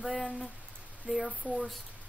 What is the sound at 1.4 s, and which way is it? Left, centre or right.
Speech, right.